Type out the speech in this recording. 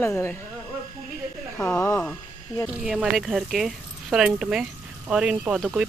लग रहा है। हाँ, ये हमारे घर के फ्रंट में, और इन पौधों को भी।